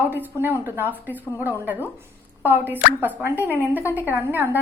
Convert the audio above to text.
Tea స్పూనే ఉంటుంది, half tea spoon కూడా ఉండదు. పావు టీ స్పూన్ పసుపు. అంటే నేను ఎందుకంటే ఇక్కడ అన్ని.